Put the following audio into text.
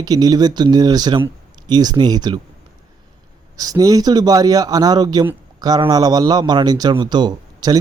నిలువెత్తు నిదర్శనం ఈ స్నేహితులు. స్నేహితుడి భార్య అనారోగ్యం కారణాల వల్ల మరణించడంతో.